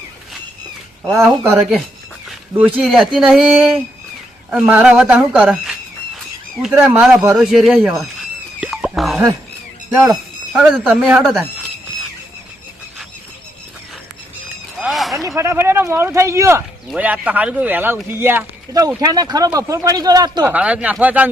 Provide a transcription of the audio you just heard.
હવે આ શું કરે કે ડોશી રહેતી નહીં અને મારા હવે તાર શું કરે? કૂતરા મારા ભરોસે રહે હવે. હા, લેવડો હાડો તો તમે હાડો તાન. જલ્દી ફટાફટ, એનો મોડું થઈ ગયું. ઓય, આજ તો સારું કે વહેલા ઉઠી ગયા. એ તો ઉઠ્યા ને ખરો બપોર પડી ગયો રાત તો. હળદ નાખવા.